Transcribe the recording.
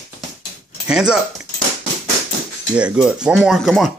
Hands up. Yeah, good. Four more. Come on.